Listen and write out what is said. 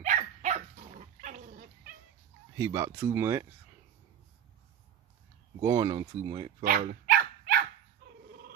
He about 2 months. Going on 2 months, probably.